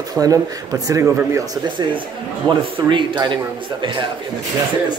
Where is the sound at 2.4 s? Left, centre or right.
Right.